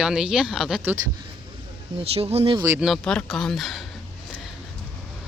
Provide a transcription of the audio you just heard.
Є, але тут нічого не видно, паркан.